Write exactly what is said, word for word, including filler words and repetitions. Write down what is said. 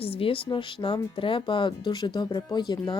Звісно ж, нам треба дуже добре поєднати.